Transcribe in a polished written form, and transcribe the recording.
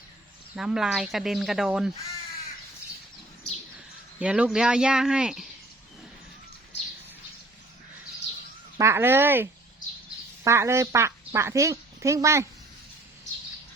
น้ำลายกระเด็นกระโดน เดี๋ยวลูกเดี๋ยวเอาหญ้าให้ ปะเลย ปะเลยปะ ปะทิ้ง ทิ้งไป